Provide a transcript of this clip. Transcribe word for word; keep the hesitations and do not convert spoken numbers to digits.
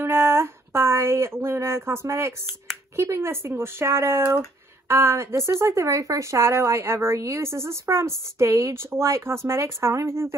Luna by Luna Cosmetics, keeping the single shadow. Um, this is like the very first shadow I ever used. This is from Stage Light Cosmetics. I don't even think they're